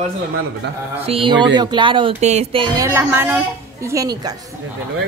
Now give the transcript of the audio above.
Lavarse las manos, ¿verdad? Sí, obvio, claro, tener las manos higiénicas. Desde luego.